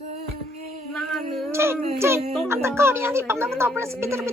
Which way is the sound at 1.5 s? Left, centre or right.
Centre.